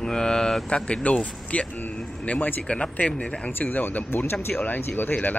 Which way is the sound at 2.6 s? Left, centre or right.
Left.